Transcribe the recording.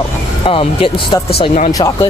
Getting stuff that's like non-chocolate.